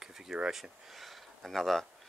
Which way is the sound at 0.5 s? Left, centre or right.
Centre.